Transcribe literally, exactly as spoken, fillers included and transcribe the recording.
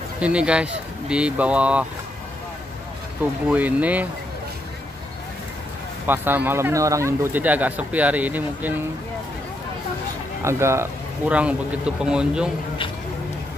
Ini guys, di bawah tugu ini pasar malamnya orang Indo, jadi agak sepi hari ini, mungkin agak kurang begitu pengunjung.